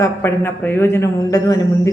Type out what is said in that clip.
పడిన ప్రయోజనం ఉండదు అని ముందుగా.